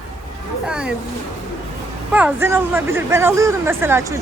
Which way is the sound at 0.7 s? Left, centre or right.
Centre.